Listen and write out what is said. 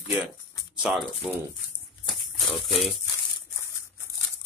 Yeah, Saga, boom. Okay.